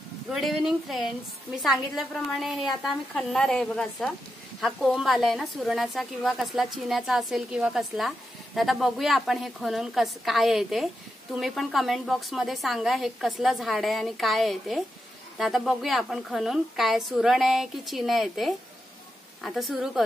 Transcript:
Good evening friends, मी सांगितल्याप्रमाणे हे आता आम्ही खणणार आहे. बघा असं हा कोंब आलाय ना सुरणाचा किंवा कसला चिन्याचा असेल किंवा कसला, तर आता बघूया आपण हे खणून काय आहे ते. तुम्ही पण कमेंट बॉक्समध्ये सांगा हे कसलं झाड आहे आणि काय आहे ते. तर आता बघूया आपण खणून काय सुरण आहे की चिन्ह आहे ते. आता सुरू करू.